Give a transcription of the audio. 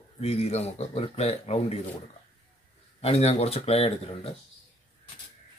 രീതിയിൽ നമുക്ക് ഒരു ക്ലേ റൗണ്ട് ചെയ്ത് കൊടുക്കാം. അതിന് ഞാൻ കുറച്ച് ക്ലേ എടുത്തിട്ടുണ്ട്.